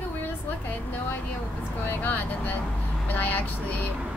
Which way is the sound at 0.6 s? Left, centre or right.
Left.